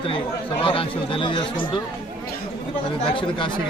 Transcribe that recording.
శుభాకాంక్షలు తెలియజేసుకుంటూ మరి దక్షిణ కాశీ.